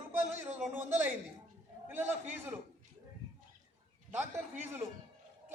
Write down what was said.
రూపాయలు ఈరోజు 200 అయింది. పిల్లల ఫీజులు, డాక్టర్ ఫీజులు.